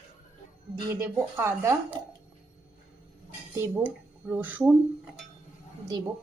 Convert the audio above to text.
দিয়ে দেব আদা, দেব রসুন, দেব।